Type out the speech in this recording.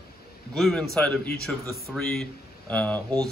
Glue inside of each of the three holes.